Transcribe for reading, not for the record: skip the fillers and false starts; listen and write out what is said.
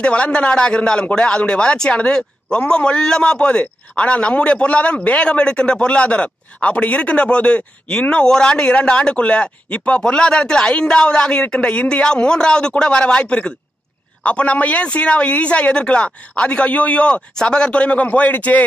வளர்ந்த நாடாக இருந்தாலும் கூட அதனுடைய வளர்ச்சியானது ரொம்ப மொல்லமா போகுது. ஆனால் நம்முடைய பொருளாதாரம் வேகம் எடுக்கின்ற பொருளாதாரம். அப்படி இருக்கின்ற போது இன்னும் ஓராண்டு 2 ஆண்டுக்குள்ள இப்ப பொருளாதாரத்தில் 5வதாக இருக்கின்ற இந்தியா 3வது கூட வர வாய்ப்பு இருக்குது. அப்ப நம்ம ஏன் சீனாவை ஈஸியா எதிர்க்கலாம்? அதுக்கு ஐயோ சபகர் துறைமுகம் போயிடுச்சு,